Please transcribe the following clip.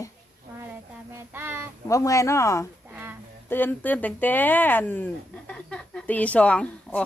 มาแล้วจ้าแม่จ้า บ่เมื่อยเนาะ จ้า ตื่นตั้งแต่อันตี 2ออก